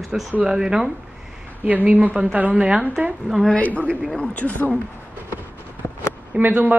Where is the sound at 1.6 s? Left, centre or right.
Right.